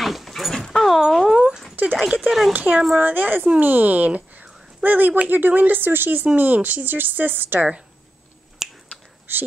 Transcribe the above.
Oh, did I get that on camera? That is mean. Lily, what you're doing to Sushi's mean. She's your sister. She